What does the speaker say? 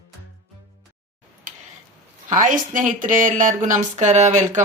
Hi ಸ್ನೇಹಿತರೆ, ಎಲ್ಲರಿಗೂ ನಮಸ್ಕಾರ. Welcome.